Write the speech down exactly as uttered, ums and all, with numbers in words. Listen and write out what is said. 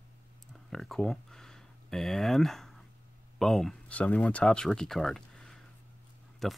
Very cool. And boom, seventy-one Topps rookie card. Definitely.